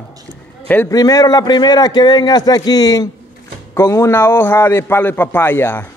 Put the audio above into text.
El primero, la primera que venga hasta aquí con una hoja de palo de papaya.